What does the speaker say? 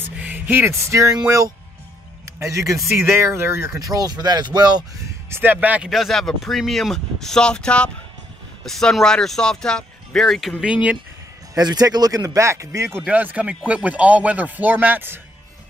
Heated steering wheel, as you can see there, there are your controls for that as well. Step back, it does have a premium soft top, a Sunrider soft top, very convenient. As we take a look in the back, the vehicle does come equipped with all-weather floor mats.